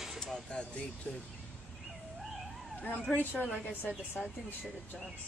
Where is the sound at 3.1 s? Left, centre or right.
Left.